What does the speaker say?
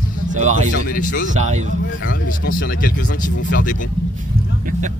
Ça va arriver. Confirmer les choses. Ça arrive. Hein, mais je pense qu'il y en a quelques-uns qui vont faire des bons.